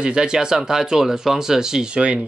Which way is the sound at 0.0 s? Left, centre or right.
Centre.